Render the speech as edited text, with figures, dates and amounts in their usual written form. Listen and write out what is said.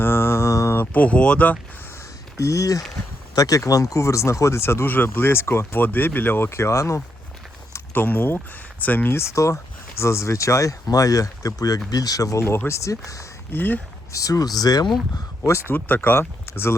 Погода. І так як Ванкувер знаходиться дуже близько води, біля океану, тому це місто зазвичай має типу як більше вологості. І всю зиму ось тут така зелена.